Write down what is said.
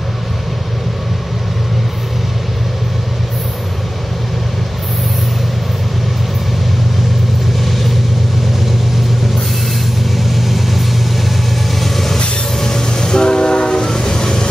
(no speech)